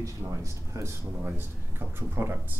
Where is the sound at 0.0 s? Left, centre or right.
Right.